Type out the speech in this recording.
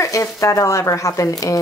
If that'll ever happen in